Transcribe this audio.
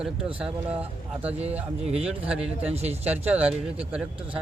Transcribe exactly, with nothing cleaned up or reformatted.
Collector साहेबाला आता जे आमची व्हिजिट झालेली, त्यांची चर्चा झालेली, ते कलेक्टर साहेब.